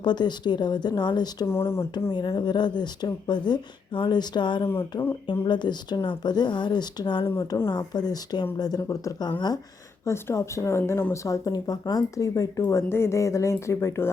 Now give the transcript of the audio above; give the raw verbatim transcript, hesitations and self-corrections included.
முப்பது is to இருபது, நாலு is to மூணு மற்றும் இருபது is to முப்பது, நாலு is to ஆறு மற்றும் எண்பது is to நாற்பது, ஆறு is to நாலு மற்றும் நாற்பது is to எண்பதுன்னு கொடுத்துருக்காங்க. ஃபஸ்ட் ஆப்ஷனை வந்து நம்ம சால்வ் பண்ணி பார்க்கலாம். Three by two வந்து இதே இதுலேயும் three by two தான்.